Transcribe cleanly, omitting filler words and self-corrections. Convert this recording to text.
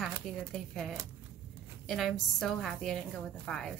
Happy that they fit. And I'm so happy I didn't go with a 5.